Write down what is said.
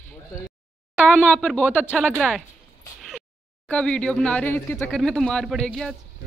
काम आप पर बहुत अच्छा लग रहा है। का वीडियो बना रहे हैं, इसके चक्कर में तो मार पड़ेगी आज।